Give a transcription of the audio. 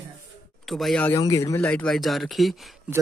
तो भाई आ गया हूँ घेर में, लाइट वाइट जा रखी।